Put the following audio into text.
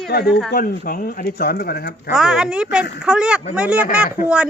ก็ดูก้นของอดิศรไปก่อนนะครับ อ๋อ อันนี้เป็นเขาเรียกไม่เรียกแม่ครัว